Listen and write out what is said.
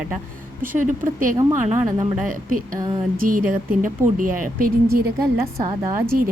കേട്ടോ. പക്ഷെ ഒരു പ്രത്യേക മണമാണ് നമ്മുടെ ജീരകത്തിന്റെ പൊടി, പെരിഞ്ജീരകമല്ല, സാധാ.